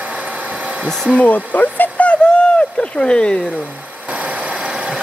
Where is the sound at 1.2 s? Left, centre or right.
Left.